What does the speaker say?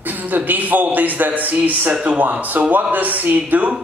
The default is that C is set to 1. So what does C do?